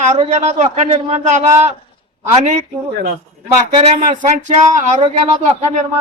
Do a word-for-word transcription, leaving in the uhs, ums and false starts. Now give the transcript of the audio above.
आरोग्याला धोका निर्माण झाला आणि म्हाताऱ्या माणसांच्या आरोग्याला धोका निर्माण.